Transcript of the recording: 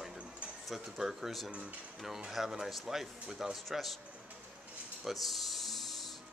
And flip the burgers and have a nice life without stress. But